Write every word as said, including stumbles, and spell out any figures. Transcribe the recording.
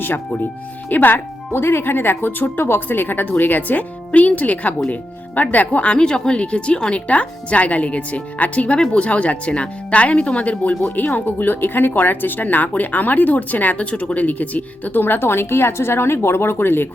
হিসাব করি। এবার ওদের এখানে দেখো ছোট্ট বক্সে লেখাটা ধরে গেছে প্রিন্ট লেখা বলে, বাট দেখো আমি যখন লিখেছি অনেকটা জায়গা লেগেছে আর ঠিকভাবে বোঝাও যাচ্ছে না। তাই আমি তোমাদের বলবো এই অঙ্কগুলো এখানে করার চেষ্টা না করে, আমারই ধরছে না এত ছোট করে লিখেছি, তো তোমরা তো অনেকেই আছো যারা অনেক বড় বড় করে লেখো।